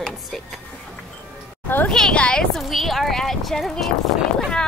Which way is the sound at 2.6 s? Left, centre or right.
Centre.